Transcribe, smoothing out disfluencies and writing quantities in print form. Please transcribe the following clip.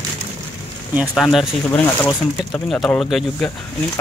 Ya standar sih sebenarnya, nggak terlalu sempit tapi nggak terlalu lega juga. Ini.